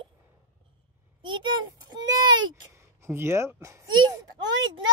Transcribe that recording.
He's a snake. Yep. He's always.